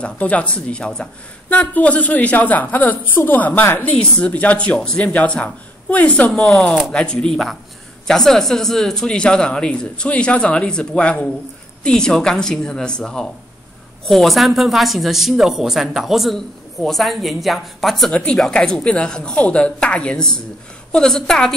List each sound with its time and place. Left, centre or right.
0.0 s a woman's voice: centre
3.9 s a woman's voice: centre
18.1 s speech: centre